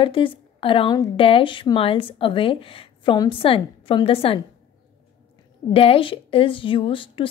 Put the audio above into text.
Earth is around dash miles away from the sun. Dash is used to